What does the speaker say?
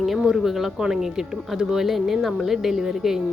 മുറിവുകളൊക്കെ ഉണങ്ങി കിട്ടും. അതുപോലെ തന്നെ നമ്മൾ ഡെലിവറി കഴിഞ്ഞ്.